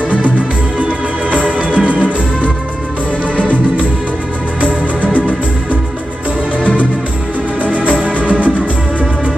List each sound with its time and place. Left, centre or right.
0.7 s music: right
4.6 s music: right
8.0 s music: right